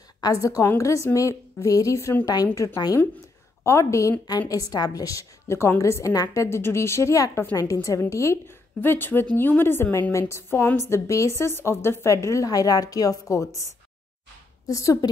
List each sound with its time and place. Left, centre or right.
0.2 s a woman's voice: left
4.3 s a woman's voice: left
12.4 s a woman's voice: left
14.7 s a woman's voice: left